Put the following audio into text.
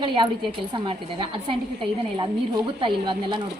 ಯಾವ ರೀತಿಯ ಕೆಲಸ ಮಾಡ್ತಿದ್ದಾವೆ, ಅದು ಸೈಂಟಿಫಿಕ್ ಇದನ್ನೇ ಇಲ್ಲ, ಅದು ನೀರು ಹೋಗುತ್ತಾ ಇಲ್ವಾ, ಅದನ್ನೆಲ್ಲ ನೋಡ್ಕೊಂಡು.